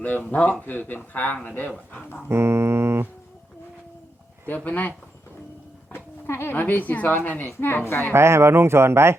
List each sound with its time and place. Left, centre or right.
0.3 s speech: left
2.3 s a sound: right
4.4 s speech: left
5.9 s speech: left
7.5 s speech: left
8.1 s speech: right